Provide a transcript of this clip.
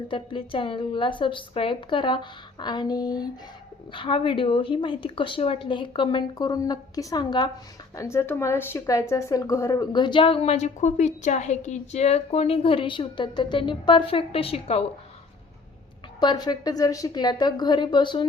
तर प्लीज चॅनलला सबस्क्राईब करा आणि हा व्हिडिओ, ही माहिती कशी वाटली हे कमेंट करून नक्की सांगा. आणि जर तुम्हाला शिकायचं असेल ज्या माझी खूप इच्छा आहे की जे कोणी घरी शिवतात तर त्यांनी परफेक्ट शिकावं. परफेक्ट जर शिकल्या तर घरी बसून.